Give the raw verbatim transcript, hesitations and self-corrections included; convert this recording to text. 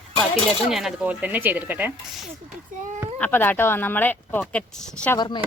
ബാക്കിയുള്ളതും ഞാൻ അതുപോലെ തന്നെ ചെയ്തെടുക്കട്ടെ. അപ്പോൾ അതാട്ടോ നമ്മളെ പോക്കറ്റ് ഷവർമ.